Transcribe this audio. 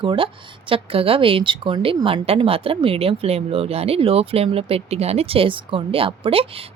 కూడా చక్కగా వేయించుకోండి. మంటని మాత్రం మీడియం ఫ్లేమ్లో కానీ లో ఫ్లేమ్లో పెట్టి కానీ చేసుకోండి. అప్పుడే.